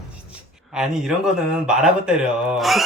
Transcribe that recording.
아니 이런 거는 말하고 때려.